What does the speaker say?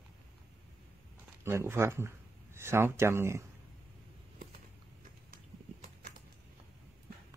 Này của Pháp 600 ngàn.